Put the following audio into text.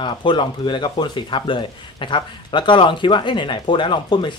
พ่นรองพื้นแล้วก็พ่นสีทับเลยนะครับแล้วก็ลองคิดว่าเอ๊ะไหนๆพ่นแล้วลองพ่นเป็น